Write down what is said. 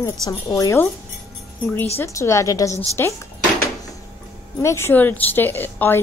With some oil, grease it so that it doesn't stick. Make sure oil.